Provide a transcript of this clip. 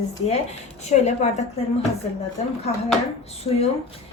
Diye şöyle bardaklarımı hazırladım. Kahvem, suyum.